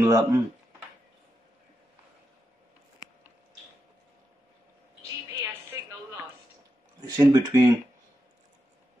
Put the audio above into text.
Up. GPS signal lost. It's in between.